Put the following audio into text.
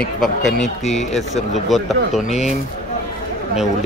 אני כבר קניתי 10 זוגות תחתונים מעולים.